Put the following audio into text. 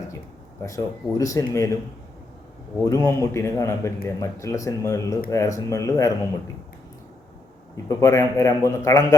പക്ഷെ ഒരു സിനിമയിലും ഒരു മമ്മൂട്ടീനെ കാണാൻ പറ്റില്ല. മറ്റുള്ള സിനിമകളിൽ വേറെ സിനിമകളിൽ വേറെ മമ്മൂട്ടി. ഇപ്പോൾ വരാൻ പോകുന്ന കളങ്കാവൽ.